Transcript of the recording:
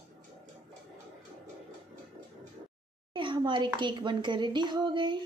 हमारे केक बनकर रेडी हो गए।